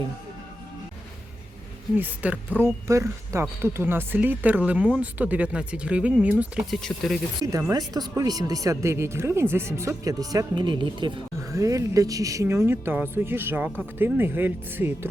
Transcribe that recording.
Містер Пропер. Так, тут у нас літр, лимон 119 гривень, мінус 34%. Доместос по 89 гривень за 750 мл. Гель для чищення унітазу, їжак, активний гель цитрус.